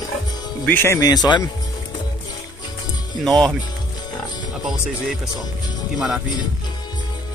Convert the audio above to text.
O bicho é imenso, olha. Enorme. Olha pra vocês verem, pessoal. Que maravilha.